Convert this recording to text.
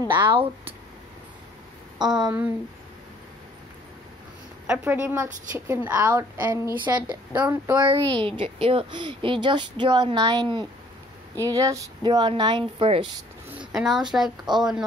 Out. I pretty much chickened out, and he said, "Don't worry, you just draw 9, you just draw 9 first." And I was like, oh no.